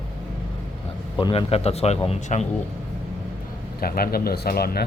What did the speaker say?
ผลงานการตัดซอยของช่างอุ จากร้านกำเนิดซาลอนนะ